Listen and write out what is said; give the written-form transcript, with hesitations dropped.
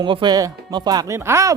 กาแฟมาฝากนี่อ้าว